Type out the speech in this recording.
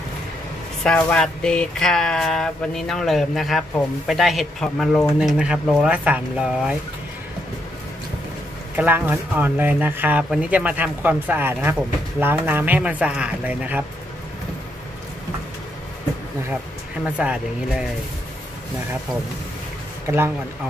สวัสดีครับวันนี้น้องเหลิมนะครับผมไปได้เห็ดเผาะมาโลนึงนะครับโลละ300กำลังอ่อนๆเลยนะครับวันนี้จะมาทำความสะอาดนะครับผมล้างน้ำให้มันสะอาดเลยนะครับ ให้มันสะอาดอย่างนี้เลย นะครับผม กำลังอ่